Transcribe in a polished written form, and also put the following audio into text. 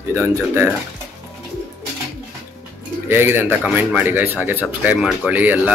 ಇದೊಂದು ಜೊತೆ ಹೇಗಿದೆ ಅಂತ ಕಮೆಂಟ್ ಮಾಡಿ ಗೈಸ್. ಹಾಗೆ ಸಬ್ಸ್ಕ್ರೈಬ್ ಮಾಡ್ಕೊಳ್ಳಿ. ಎಲ್ಲ.